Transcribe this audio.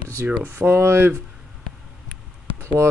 0.05 plus